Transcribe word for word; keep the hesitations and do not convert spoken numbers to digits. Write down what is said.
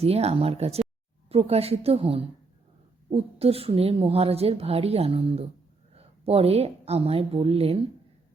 দিয়ে আমার কাছে প্রকাশিত হন। উত্তর শুনে মহারাজের ভারী আনন্দ। পরে আমায় বললেন।